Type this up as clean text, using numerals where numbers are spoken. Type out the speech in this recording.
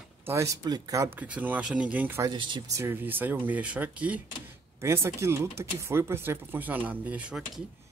Tá explicado porque que você não acha ninguém que faz esse tipo de serviço. Aí eu mexo aqui. Pensa que luta que foi pra esse trem pra funcionar. Mexo aqui.